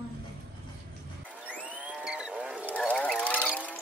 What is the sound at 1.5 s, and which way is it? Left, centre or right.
Wild animals, centre.